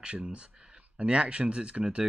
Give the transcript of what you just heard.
Actions, and the actions it's going to do